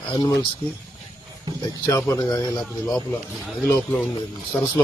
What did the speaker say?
Animals కి like చేపలు కానీ, లేకపోతే లోపల నది లోపల ఉండే సరస్సులో.